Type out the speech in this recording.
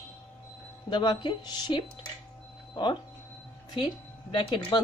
दबा के शिफ्ट और फिर ब्रैकेट बंद।